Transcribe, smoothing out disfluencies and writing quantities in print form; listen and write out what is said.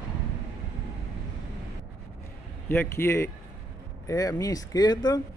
E aqui é a minha esquerda.